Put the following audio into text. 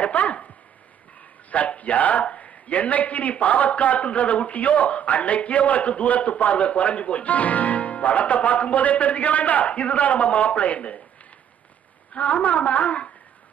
இருப்பா. சத்யா, என்னைக்கு நீ பாவக்காத்துன்றதை விட்டியோ அன்னைக்கே உனக்கு தூரத்து பார்வை குறைஞ்சு போச்சு. படத்தை பார்க்கும் போதே தெரிஞ்சுக்க வேண்டாம் இதுதான் நம்ம மாப்பிள்ளை. ஆமாமா.